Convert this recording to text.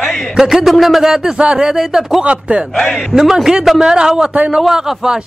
Ka kadibna magaadi saareeday dab ku qabteen. Nimankii dameeraha watayna waa qafaash.